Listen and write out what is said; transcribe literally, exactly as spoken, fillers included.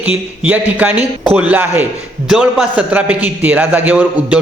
या ठिकाणी खोलला आहे. जवळपास सतरापैकी तेरा जागेवर उद्धव.